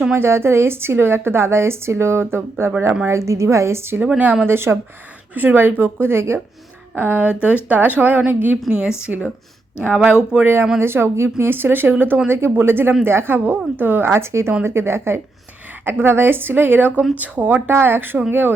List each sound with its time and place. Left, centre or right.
0.1 s a woman's voice: right
3.1 s a woman's voice: right
4.2 s speech: right
4.4 s a woman's voice: right
5.3 s speech: right
6.9 s speech: right
9.1 s speech: centre
10.4 s a woman's voice: right